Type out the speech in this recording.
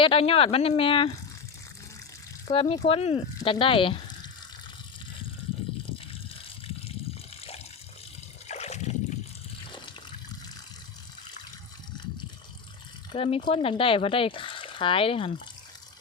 ด็ดเอายอดมันนี่แม่ เพื่อมีคนอยากได้ เพื่อมีคนอยากได้พอได้ขายได้หัน